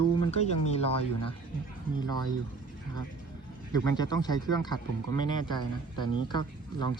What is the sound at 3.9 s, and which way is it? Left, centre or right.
Speech, centre.